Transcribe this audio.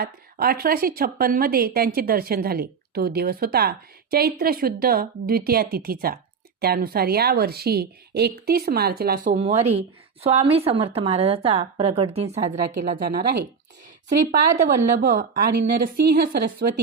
1856मध्ये त्यांचे दर्शन झाले. तो दिवस होता चैत्र शुद्ध द्वितीया तिथीचा. त्यानुसार यावर्षी 31 मार्चला सोमवारी स्वामी समर्थ महाराजाचा प्रगट दिन साजरा केला जाणार आहे. श्रीपाद वल्लभ आणि नरसिंह सरस्वती.